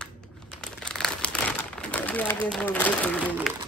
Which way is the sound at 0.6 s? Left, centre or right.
Centre.